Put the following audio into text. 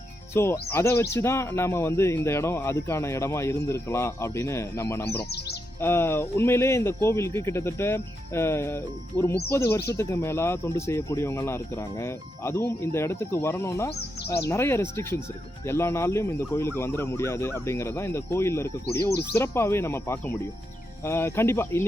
So அதை வச்சு தான் நாம் வந்து இந்த இடம் அதுக்கான இடமா இருந்திருக்கலாம் அப்படின்னு நம்ம நம்புகிறோம். உண்மையிலே இந்த கோவிலுக்கு கிட்டத்தட்ட ஒரு 30 வருஷத்துக்கு மேலாக தொண்டு செய்யக்கூடியவங்கெல்லாம் இருக்கிறாங்க. அதுவும் இந்த இடத்துக்கு வரணும்னா நிறைய ரெஸ்ட்ரிக்ஷன்ஸ் இருக்குது. எல்லா நாள்லையும் இந்த கோயிலுக்கு வந்துட முடியாது அப்படிங்கிறதான் இந்த கோயிலில் இருக்கக்கூடிய ஒரு சிறப்பாகவே நம்ம பார்க்க முடியும். கண்டிப்பாக.